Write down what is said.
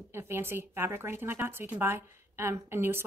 a fancy fabric or anything like that. So you can buy a new sweater.